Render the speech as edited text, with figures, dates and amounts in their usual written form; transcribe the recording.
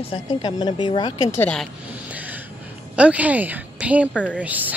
I think I'm going to be rocking today. Okay, Pampers.